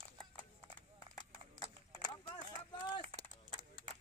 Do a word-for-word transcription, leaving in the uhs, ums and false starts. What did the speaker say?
शाबाश शाबाश।